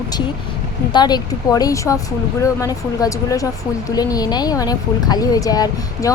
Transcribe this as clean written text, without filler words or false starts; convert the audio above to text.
উঠি তার একটু পরেই সব ফুলগুলো মানে ফুল গাছগুলো সব ফুল তুলে নিয়ে নেয়, মানে ফুল খালি হয়ে যায়। আর যখন।